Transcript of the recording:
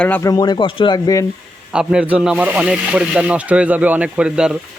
কারণ আপনি মনে কষ্ট রাখবেন, আপনার জন্য আমার অনেক খরিদ্দার নষ্ট হয়ে যাবে, অনেক খরিদ্দার।